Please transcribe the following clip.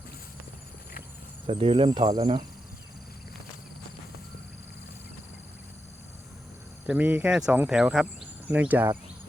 สะดือเริ่มถอดแล้วเนาะ จะมีแค่2แถวครับ เนื่องจาก